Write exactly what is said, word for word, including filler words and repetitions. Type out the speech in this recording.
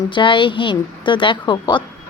জয় হিন্দ। তো দেখো কত।